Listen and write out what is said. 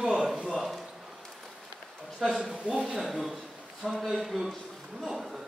川には秋田市の大きな行事、三大行事というものを飾っ